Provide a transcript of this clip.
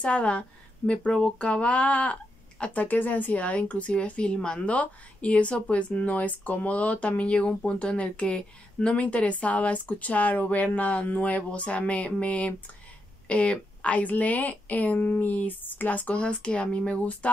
Me provocaba ataques de ansiedad inclusive filmando, y eso pues no es cómodo. También llegó un punto en el que no me interesaba escuchar o ver nada nuevo, o sea, me aislé en las cosas que a mí me gustaban.